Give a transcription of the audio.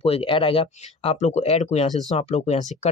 एक ऐड आएगा, आप लोग को ऐड को यहाँ से दोस्तों आप लोग को यहाँ से कट।